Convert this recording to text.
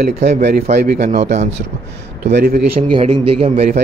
लिखा है वेरीफाई भी करना होता है आंसर को, तो वेरिफिकेशन की हेडिंग देके हम वेरीफाई।